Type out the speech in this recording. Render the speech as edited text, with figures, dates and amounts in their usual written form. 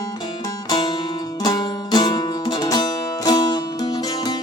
(no speech)